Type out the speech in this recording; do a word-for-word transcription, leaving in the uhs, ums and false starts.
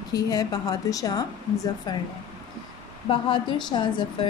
लिखी है बहादुर शाह ज़फ़र ने। बहादुर शाह ज़फ़र।